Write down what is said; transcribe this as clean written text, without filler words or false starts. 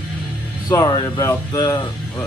Sorry about that.